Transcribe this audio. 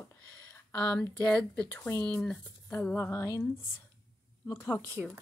Dead Between the Lines. Look how cute.